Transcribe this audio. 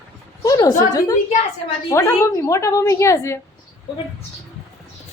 કોનો છે જો તો? દીદી ક્યાં છે મારી? મોટા મમ્મી, મોટા મમ્મી ક્યાં છે?